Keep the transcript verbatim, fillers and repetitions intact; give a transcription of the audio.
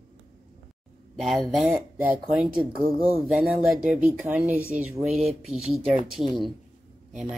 That, Ven- that according to Google, Venom Let There Be Carnage is rated P G thirteen. Am I?